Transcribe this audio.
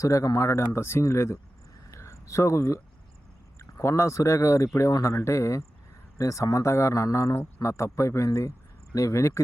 Surekha మాట్లాడేంత scene లేదు. So Konda Surekha గారు ఇప్పుడు ఏమంటున్నారంటే, నేను సమంత గారిని అన్నాను, నా తప్పు అయిపోయింది, నేను వెనక్కి.